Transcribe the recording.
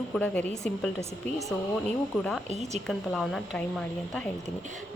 ಕೂಡ very simple recipe. So ನೀವು ಕೂಡ ಈ ಚಿಕನ್ ಪಲಾವ್ನ ಟ್ರೈ ಮಾಡಿ ಅಂತ ಹೇಳ್ತೀನಿ.